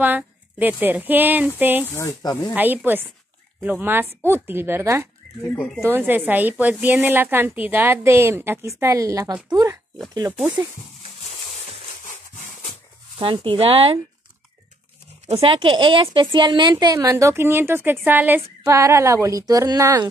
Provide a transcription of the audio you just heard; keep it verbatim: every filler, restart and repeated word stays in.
Detergente. Ahí está, miren. Ahí pues lo más útil, ¿verdad? Sí, entonces ahí pues viene la cantidad de, aquí está la factura, yo aquí lo puse. Cantidad. O sea que ella especialmente mandó quinientos quetzales para el abuelito Hernán.